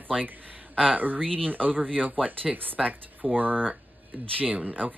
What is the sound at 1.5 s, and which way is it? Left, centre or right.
Speech, right.